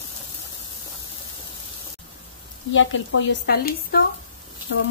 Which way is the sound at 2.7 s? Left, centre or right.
Left.